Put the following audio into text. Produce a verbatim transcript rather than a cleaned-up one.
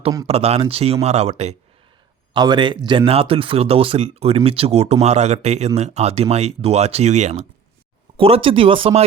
പ്രദാനം ചെയ്യുമാറാവട്ടെ. അവരെ ജന്നാത്തുൽ ഫിർദൗസിൽ ഒരുമിച്ച് കൂട്ടുമാറാകട്ടെ എന്ന് ആദ്യമായി ദുആ ചെയ്യുകയാണ്. കുറച്ച് ദിവസമായി.